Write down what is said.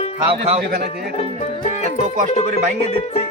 খাও খাও, এত কষ্ট করে ভাঙিয়ে দিচ্ছি।